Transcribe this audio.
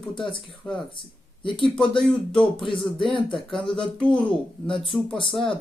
Депутатських фракцій, які подають до президента кандидатуру на цю посаду.